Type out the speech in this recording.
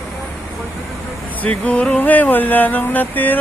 Siguro nga'y wala nang natira.